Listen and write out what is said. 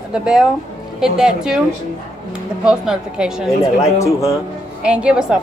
The bell, hit that too. The post notification. And that like too, huh? And give us a